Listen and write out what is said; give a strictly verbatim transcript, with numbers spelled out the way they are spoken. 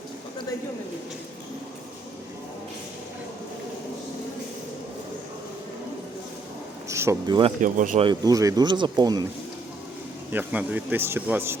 Пока дойдем и Що, бювет, я вважаю, дуже і дуже заповнений. Як на дві тисячі двадцять четвертий.